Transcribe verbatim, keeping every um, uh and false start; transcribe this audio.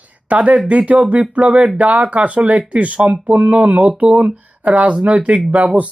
তাদের দ্বিতীয় বিপ্লবের ডাক আসলে একটি সম্পূর্ণ নতুন রাজনৈতিক ব্যবস্থা।